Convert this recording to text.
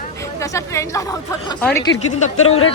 जशा ट्रेनला नव्हता. आणि खिडकीतून दप्तर वगैरे.